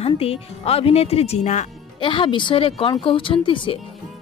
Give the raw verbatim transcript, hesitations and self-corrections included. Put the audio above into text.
ନାହାନ୍ତି ଅଭିନେତ୍ରୀ ଜିନା। ଏହା ବିଷୟରେ କ'ଣ କହୁଛନ୍ତି ସେ?